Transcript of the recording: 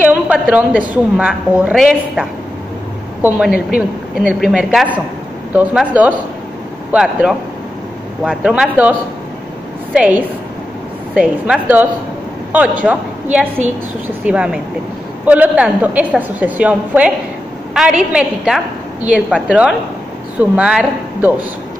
Un patrón de suma o resta, como en el primer caso. 2 más 2, 4, 4 más 2, 6, 6 más 2, 8 y así sucesivamente. Por lo tanto, esta sucesión fue aritmética y el patrón sumar 2.